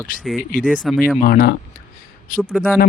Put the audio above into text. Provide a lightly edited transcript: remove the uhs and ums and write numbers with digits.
പക്ഷേ ഇതേ സമയമാണ് സുപ്രധാന.